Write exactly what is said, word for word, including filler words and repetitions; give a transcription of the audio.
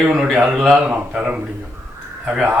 இறைவனுடைய அருளால் நாம் பெற முடியும். ஆக.